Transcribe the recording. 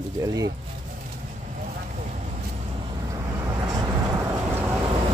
7LY.